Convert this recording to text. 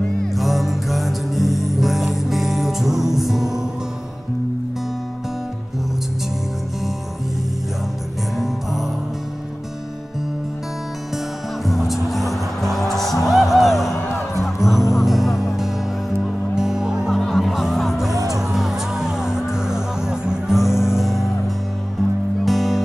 他们看着你，为你有祝福。我曾经和你有一样的脸庞，如今也不光只是我的房屋。你会被教育成一个坏人。